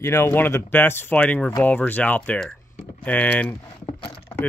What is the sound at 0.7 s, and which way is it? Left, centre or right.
Speech, left.